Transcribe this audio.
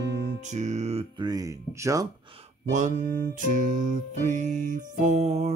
1, 2, 3, jump. 1, 2, 3, 4.